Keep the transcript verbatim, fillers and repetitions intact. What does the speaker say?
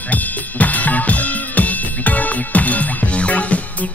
(no speech)